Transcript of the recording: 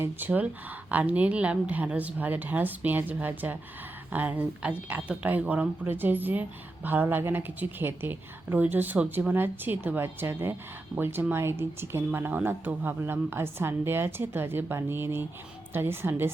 ঝোল, আর নিলাম ঢ্যাঁড়স ভাজা, ঢ্যাঁড়স পেঁয়াজ ভাজা। আর আজ এতটাই গরম পড়েছে যে ভালো লাগে না কিছু খেতে। রোজ রোজ সবজি বানাচ্ছি, তো বাচ্চাদের বলছে মা একদিন চিকেন বানাও না, তো ভাবলাম আজ সানডে আছে তো আজকে বানিয়ে নিই। তো আজকে সানডে।